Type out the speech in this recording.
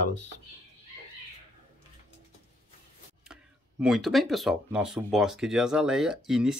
Muito bem, pessoal, nosso bosque de azaleia iniciado.